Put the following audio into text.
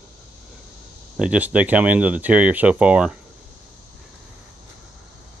They come into the interior so far.